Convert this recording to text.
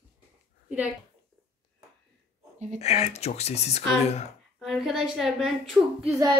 Bir dakika. Evet. Evet, çok sessiz kalıyor. Arkadaşlar ben çok güzel.